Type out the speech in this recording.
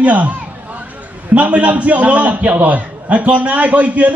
Nhỉ? 55 triệu 55 triệu rồi. À, còn ai có ý kiến?